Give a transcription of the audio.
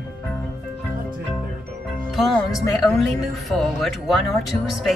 Content there, though, is Pawns may only move forward one or two spaces.